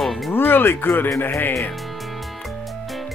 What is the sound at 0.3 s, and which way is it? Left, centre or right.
Music, left.